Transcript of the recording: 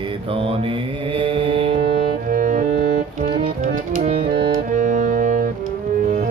নিকেতনে।